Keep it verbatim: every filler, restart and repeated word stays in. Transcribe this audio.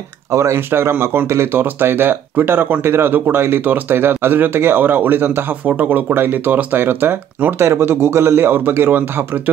ಅವರ Instagram account ಇಲ್ಲಿ ತೋರಿಸ್ತಾ ಇದೆ. ಟ್ವಿಟರ್ ಅಕೌಂಟ್ ಇದ್ರೆ ಅದು ಕೂಡ ಇಲ್ಲಿ ತೋರಿಸ್ತಾ ಇದೆ. ಅದ್ರ ಜೊತೆಗೆ ಅವರ ಉಳಿದಂತಹ ಫೋಟೋಗಳು ಕೂಡ ಇಲ್ಲಿ ತೋರಿಸ್ತಾ ಇರುತ್ತೆ. ನೋಡ್ತಾ ಇರಬಹುದು, ಗೂಗಲ್ ಅಲ್ಲಿ ಅವ್ರ ಬಗ್ಗೆ ಇರುವಂತಹ ಪ್ರತಿಯೊಂದು.